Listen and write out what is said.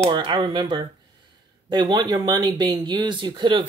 I remember. They want your money being used. You could have